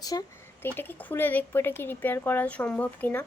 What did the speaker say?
তো এটাকে খুলে দেখবো এটা কি রিপেয়ার করা সম্ভব কিনা।